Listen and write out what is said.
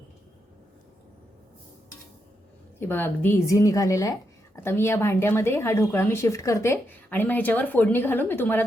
हे बघा, अगदी इझी निघालेला आहे. आता मी या भांड्यामध्ये हा ढोकळा मी शिफ्ट करते आणि मग ह्याच्यावर फोडणी घालून मी तुम्हाला.